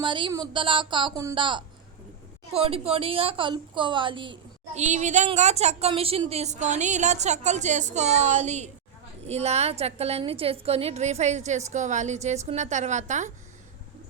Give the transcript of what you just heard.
మరీ ముద్దలా కాకుండా పొడి పొడిగా కలుపుకోవాలి. ఈ విధంగా చెక్క మిషన్ తీసుకొని ఇలా చెక్కలు చేసుకోవాలి. ఇలా చెక్కలన్నీ చేసుకొని డీప్ ఫ్రై చేసుకోవాలి. చేసుకున్న తర్వాత.